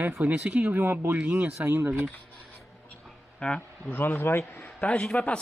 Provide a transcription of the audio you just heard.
É, foi nesse aqui que eu vi uma bolinha saindo ali. Tá? O Jonas vai... Tá, a gente vai passar.